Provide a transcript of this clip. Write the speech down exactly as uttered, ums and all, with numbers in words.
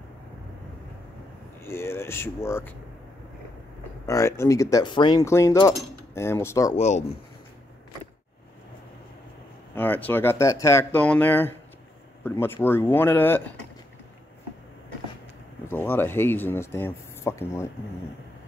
Yeah, that should work. All right, let me get that frame cleaned up and we'll start welding. All right, so I got that tacked on there. Pretty much where we want it at. There's a lot of haze in this damn fucking light.